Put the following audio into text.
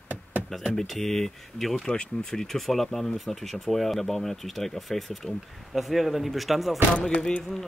Das MBT, die Rückleuchten für die TÜV-Vollabnahme müssen natürlich schon vorher, da bauen wir natürlich direkt auf Facelift um. Das wäre dann die Bestandsaufnahme gewesen.